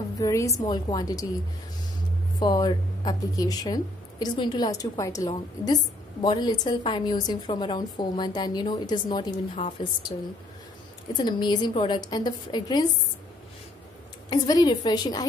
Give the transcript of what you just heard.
Very small quantity for application. It is going to last you quite a long. This bottle itself I am using from around 4 months, and you know, it is not even half still. It's an amazing product, and the fragrance is very refreshing. I